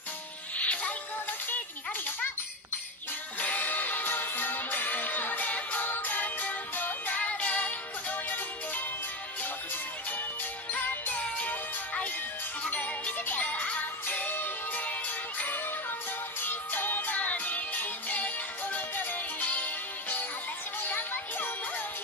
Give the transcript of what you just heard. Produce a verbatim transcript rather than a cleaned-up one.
最高のステージになる予感。そのまま歌い切ろう。確実に行こう。アイドルの力見せてやるわ。私も頑張っちゃうよ。